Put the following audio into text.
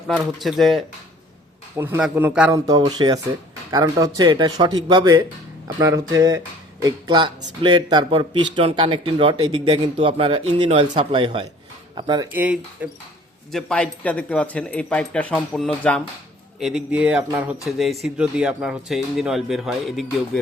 আপনার হচ্ছে যে কোনো না কোনো কারণ তো অবশ্যই আছে। কারণটা হচ্ছে এটা সঠিকভাবে আপনার হচ্ছে এই ক্লাচ প্লেট, তারপর piston, connecting rod, এই দিক দিয়ে কিন্তু আপনার engine oil supply হয়। আপনার এই যে পাইপটা দেখতে পাচ্ছেন, এই পাইপটা সম্পূর্ণ জাম। এদিক দিয়ে আপনার হচ্ছে যে এই ছিদ্র দিয়ে আপনার হচ্ছে ইঞ্জিন অয়েল বের হয়, এদিক দিয়েও বের।